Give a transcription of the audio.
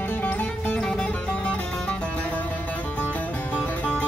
(no speech)